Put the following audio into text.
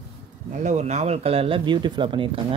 நல்ல ஒரு நாவல் கலரில் பியூட்டிஃபுல்லாக பண்ணியிருக்காங்க.